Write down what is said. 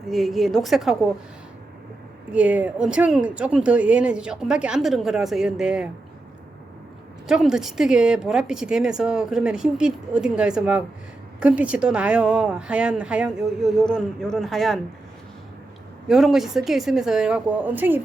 이게 녹색하고 이게 엄청 조금 더 얘는 이제 조금밖에 안 들은 거라서 이런데 조금 더 짙게 보랏빛이 되면서 그러면 흰빛 어딘가에서 막 금빛이 또 나요. 하얀 요런 하얀 요런 것이 섞여 있으면서 해갖고 엄청.